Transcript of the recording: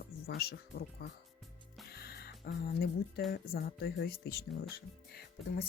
В ваших руках. Не будьте занадто егоїстичними лише. Подивимося.